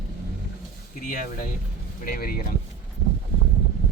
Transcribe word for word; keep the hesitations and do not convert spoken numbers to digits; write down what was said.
பிரியா விடை விடைபெறுகிறேன்.